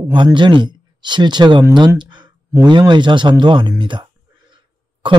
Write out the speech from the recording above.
완전히 실체가 없는 무형의 자산도 아닙니다.